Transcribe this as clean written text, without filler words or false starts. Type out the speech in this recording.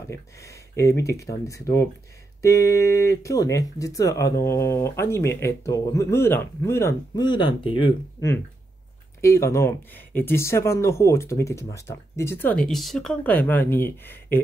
ね、見てきたんですけど、で、今日ね、実はアニメ、ムーランっていう、映画の実写版の方をちょっと見てきました。で、実はね、1週間くらい前に、